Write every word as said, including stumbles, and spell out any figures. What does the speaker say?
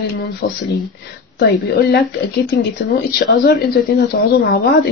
المنفصلين. طيب، بيقول لك getting to know each other، انتوا الاتنين هتقعدوا مع بعض.